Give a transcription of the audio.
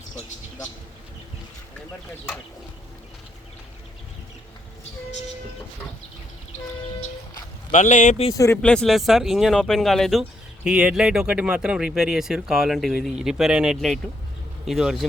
బండ్లో ఏ పీసు రిప్లేస్ లేదు sir. Engine open కాలేదు. ఈ హెడ్ లైట్ ఒకటి మాత్రం రిపేర్ చేసారు. కావాలంటే ఇది రిపేర్ అయిన హెడ్ లైట్, ఇది ఒరిజినల్.